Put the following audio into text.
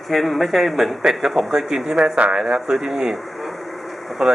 เค็มไม่ใช่เหมือนเป็ดที่ผมเคยกินที่แม่สายนะครับ ซื้อที่นี่ คนละ